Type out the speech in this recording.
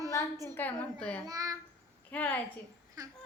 आणखीन काय म्हणतोय? खेळायची.